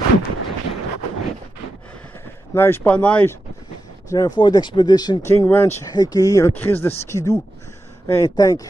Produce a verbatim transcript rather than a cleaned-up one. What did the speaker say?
Neige, pas neige. J'ai un Ford Expedition King Ranch, A K A un crisse de skidoo, un tank.